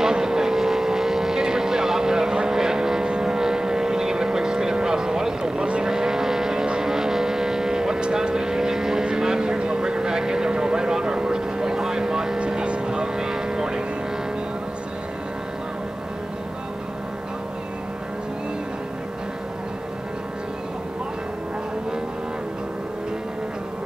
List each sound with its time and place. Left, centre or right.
0.0 s vehicle: centre